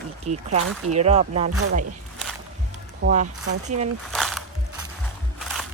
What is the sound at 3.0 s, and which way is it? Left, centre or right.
Speech, right.